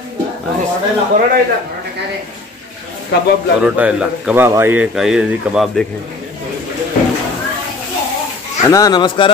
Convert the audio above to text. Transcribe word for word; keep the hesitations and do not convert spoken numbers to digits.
ಪರೋಟ ಇಲ್ಲ, ಕಬಾಬ್. परोठा ಇಲ್ಲ, कबाब। आइए आइए जी, कबाब देखें। ಅಣ್ಣ ನಮಸ್ಕಾರ.